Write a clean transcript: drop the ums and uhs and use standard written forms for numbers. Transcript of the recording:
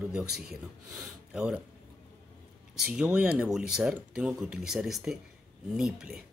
De oxígeno. Ahora, si yo voy a nebulizar, tengo que utilizar este niple.